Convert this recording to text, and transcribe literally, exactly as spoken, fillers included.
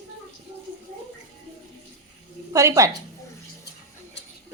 ફરી પાઠ.